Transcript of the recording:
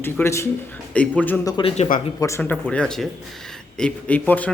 করেছি এই পর্যন্ত করে যে বাকি পোর্শনটা পড়ে আছে, এই পোর্শন।